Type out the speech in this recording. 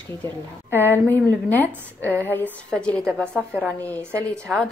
كيدير لها. المهم البنات، ها هي السفه ديالي دابا صافي راني ساليتها.